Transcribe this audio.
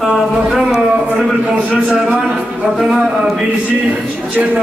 मोहतरम honourable counsellor साहबान, मोहतरमा BDC chairman.